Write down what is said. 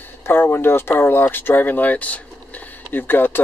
Power windows, power locks, driving lights. You've got